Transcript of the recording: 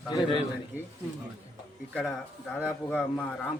అందరికీ ఇక్కడ దాదాపుగా మా రామ్.